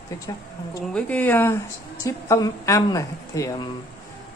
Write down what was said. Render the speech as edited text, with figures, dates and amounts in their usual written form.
Cùng với cái chip âm amp này thì.